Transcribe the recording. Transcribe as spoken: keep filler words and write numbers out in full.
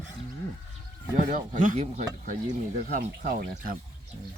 เดี๋ยวเดี๋ยวข่อยยิ้มข่อยข่อยยิ้มนี่จะเข้าเข้านะครับ